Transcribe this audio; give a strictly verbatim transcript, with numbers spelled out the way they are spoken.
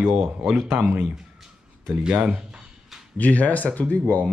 Olha o tamanho, tá ligado? De resto é tudo igual.